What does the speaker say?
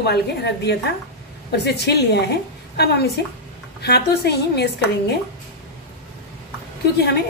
उबाल के रख दिया था और इसे छील लिया है। अब हम इसे हाथों से ही मैश करेंगे क्योंकि हमें